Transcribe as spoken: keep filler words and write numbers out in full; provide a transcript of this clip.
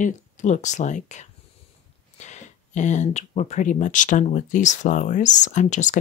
It looks like. And we're pretty much done with these flowers. I'm just gonna